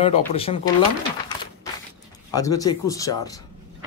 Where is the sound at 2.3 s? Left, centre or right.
Centre.